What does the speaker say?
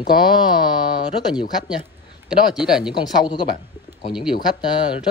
Có rất là nhiều khách nha. Cái đó chỉ là những con sâu thôi các bạn. Còn những điều khách rất.